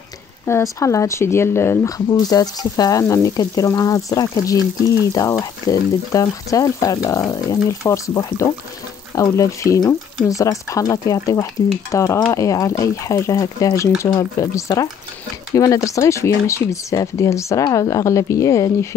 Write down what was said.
سبحان الله هادشي ديال المخبوزات بصفة عامة ملي كديروا معاها الزرع كتجي لذيذة، واحد اللذة مختلفة على يعني الفورص بوحدو اولا الفينو. الزرع سبحان الله كيعطي واحد اللذة رائعة لأي حاجة هكذا عجنتوها بالزرع. اليوم أنا درت غير شوية ماشي بزاف ديال الزرع، الأغلبية يعني.